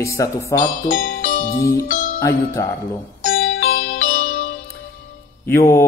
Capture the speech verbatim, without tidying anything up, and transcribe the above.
È stato fatto di aiutarlo. Io.